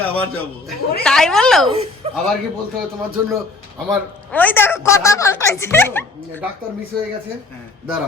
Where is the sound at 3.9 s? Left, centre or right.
Centre.